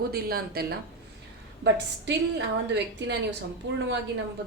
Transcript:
ಆಗೋದಿಲ್ಲ ಅಂತೆಲ್ಲ. But still ಆ ಒಂದು ವ್ಯಕ್ತಿನ ನೀವು ಸಂಪೂರ್ಣವಾಗಿ ನಂಬೋದು.